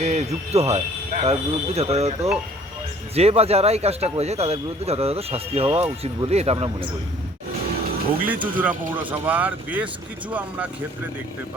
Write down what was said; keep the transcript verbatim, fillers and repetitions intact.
যুক্ত হয় তার বিরুদ্ধে যথাযথ, যে বা যারা এই কাজটা করেছে তাদের বিরুদ্ধে যথাযথ শাস্তি হওয়া উচিত বলে এটা আমরা মনে করি। হুগলি চুঁচুড়া পৌরসভার বেশ কিছু আমরা ক্ষেত্রে দেখতে।